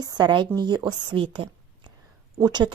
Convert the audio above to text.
Середньої освіти. У